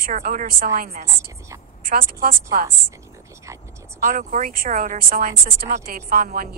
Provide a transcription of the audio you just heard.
Oder so ein Mist. Trust plus plus. Autokorrektur oder so ein System Update von 1.